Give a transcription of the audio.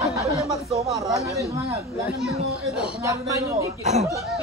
Dia maksa marah. Semangat, semangat. Jangan tengok itu pengaruh dari luar.